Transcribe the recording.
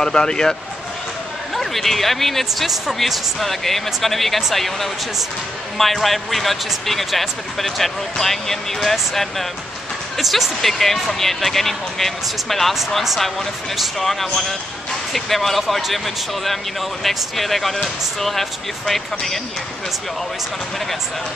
About it yet? Not really. I mean, it's just, for me, it's just another game. It's going to be against Iona, which is my rivalry, not just being a Jazz, but a general playing here in the US. And it's just a big game for me, like any home game. It's just my last one, so I want to finish strong. I want to kick them out of our gym and show them, you know, next year they're going to still have to be afraid coming in here because we're always going to win against them.